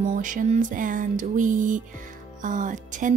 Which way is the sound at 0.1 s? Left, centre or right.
Right.